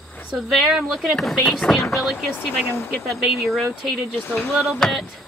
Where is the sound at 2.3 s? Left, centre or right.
Left.